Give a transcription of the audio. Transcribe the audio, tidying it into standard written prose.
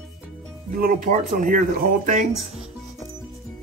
The little parts on here that hold things.